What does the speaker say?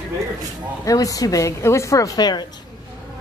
It was too big. It was for a ferret.